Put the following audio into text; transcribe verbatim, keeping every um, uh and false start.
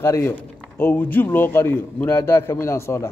Qariyo oo wujuub loo qariyo munaadaa ka midaan soo dhahay.